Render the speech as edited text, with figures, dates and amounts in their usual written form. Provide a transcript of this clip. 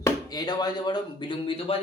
এটা বাজাতে পারো, বিলম্বিত বা।